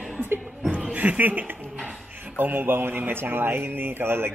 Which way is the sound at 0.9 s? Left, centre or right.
Right.